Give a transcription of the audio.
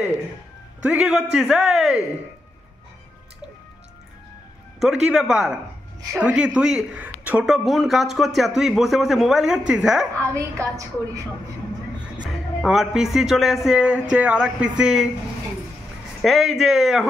তুই কি করছিস? এই তোর কি ব্যাপার? তুই ছোট বোন কাজ করছে আর তুই বসে বসে মোবাইল ঘাঁটছিস? হ্যাঁ, আমি কাজ করি সব সময়। আমার পিসি চলে এসেছে, আর এক পিসি। এই যে।